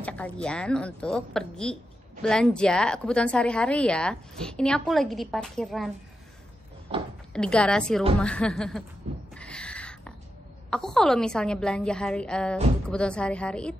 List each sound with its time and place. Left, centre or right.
0.0 s a woman's voice: centre
7.3 s a woman's voice: centre
9.3 s a sound: centre
10.7 s a woman's voice: centre